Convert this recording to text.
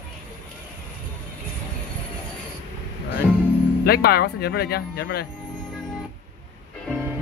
Đấy. Lách bài các bác sẽ nhấn vào đây nhá, nhấn vào đây.